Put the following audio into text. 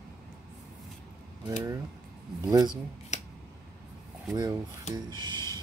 There, Blizzard, Qwilfish.